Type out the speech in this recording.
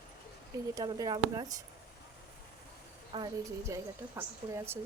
এই যেটা আমাদের আম গাছ, আর এই যে জায়গাটা ফাঁকা করে আছে।